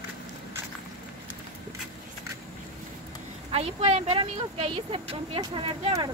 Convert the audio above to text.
Ahí pueden ver, amigos, que ahí se empieza a ver ya, ¿verdad?